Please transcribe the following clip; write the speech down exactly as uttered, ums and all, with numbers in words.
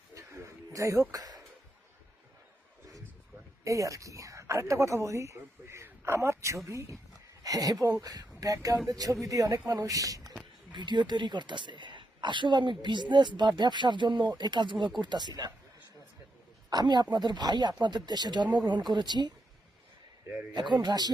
যাই হোক, এই আর কি। আরেকটা কথা বলি, আমার ছবি এবং ব্যাকগ্রাউন্ডের ছবি দিয়ে অনেক মানুষ ভিডিও তৈরি করতেছে। আসলে আমি বিজনেস বা ব্যবসার জন্য এই কাজগুলো করতেছি না। আমি আপনাদের ভাই, আপনাদের দেশে জন্মগ্রহণ করেছি। এখন রাশিয়া।